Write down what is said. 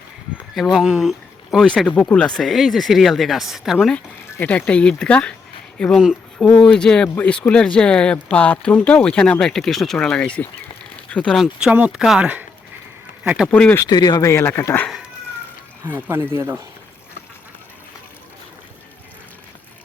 এবং ওই সাইডে বকুল আছে, এই যে সিরিয়াল দিয়ে গাছ, তার মানে এটা একটা ঈদগাহ। এবং ওই যে স্কুলের যে বাথরুমটা, ওইখানে আমরা একটা কৃষ্ণচূড়া লাগাইছি। সুতরাং চমৎকার একটা পরিবেশ তৈরি হবে এই এলাকাটা। হ্যাঁ, পানি দিয়ে দাও।